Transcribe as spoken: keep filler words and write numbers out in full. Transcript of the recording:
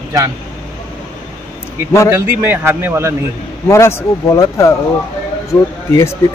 जान। इतना जल्दी मैं हारने वाला नहीं हूँ। महाराज वो बोला था वो जो T S P.